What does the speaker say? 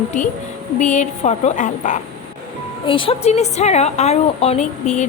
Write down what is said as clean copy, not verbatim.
বিয়ের photo album. এইসব জিনিস ছাড়া আরও অনেক বিয়ের।